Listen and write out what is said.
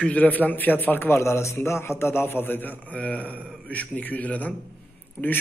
200 lira falan fiyat farkı vardı arasında. Hatta daha fazlaydı. 3200 liradan.